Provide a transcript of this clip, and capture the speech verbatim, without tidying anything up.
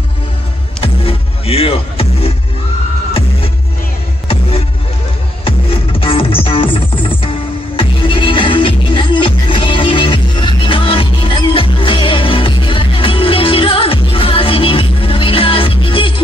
Yeah.